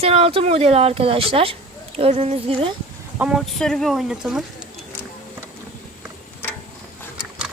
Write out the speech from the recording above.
86 modeli arkadaşlar. Gördüğünüz gibi. Amortisörü bir oynatalım.